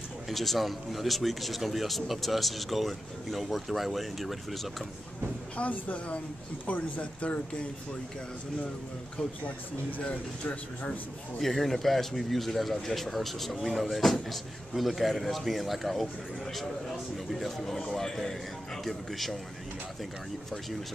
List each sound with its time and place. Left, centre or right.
0.3 s speech: centre
5.6 s speech: left
10.0 s speech: left
11.3 s speech: centre
17.6 s speech: centre